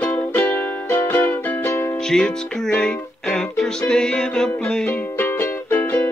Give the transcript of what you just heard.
Gee, it's great after staying up late.